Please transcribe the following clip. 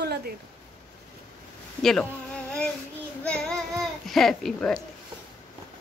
दे दो। ये लो। Happy birthday.